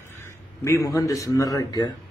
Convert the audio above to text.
بي مهندس من الرقة.